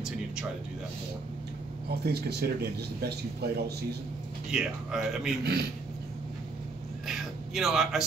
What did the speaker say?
Continue to try to do that more. All things considered, Dan, is this the best you've played all season? Yeah, I mean, you know, I